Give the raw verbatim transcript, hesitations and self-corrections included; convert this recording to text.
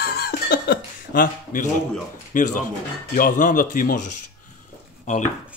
A, Mirza? Mogu ja. Mirza, Ja mogu. Ja znam da ti možeš, ali.